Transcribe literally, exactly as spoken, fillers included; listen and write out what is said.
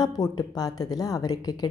போட்டு பார்த்ததில் அவருக்கு.